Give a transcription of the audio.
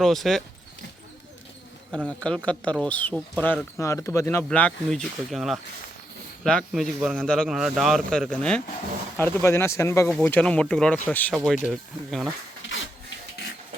Rose பாருங்கள், Calcutta rose சூப்பராக இருக்குங்க. அடுத்து பார்த்தீங்கன்னா பிளாக் மியூசிக், ஓகேங்களா? பிளாக் மியூசிக் பாருங்கள், அந்த அளவுக்கு நல்லா டார்க்காக இருக்குன்னு. அடுத்து பார்த்தீங்கன்னா செண்பக பூச்செல்லாம் மொட்டுகளோட ஃப்ரெஷ்ஷாக போயிட்டு இருக்கு, ஓகேங்களா?